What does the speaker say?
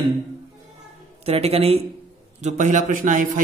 तर या ठिकाणी जो पहिला प्रश्न आहे, 5.